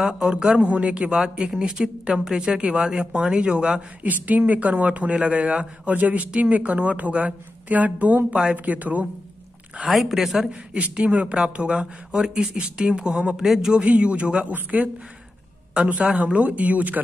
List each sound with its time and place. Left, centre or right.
0.3 s speech: centre
4.0 s speech: right
9.8 s a woman's voice: centre
10.7 s speech: right; by 13.7 s centre
13.7 s speech: right
16.0 s speech: centre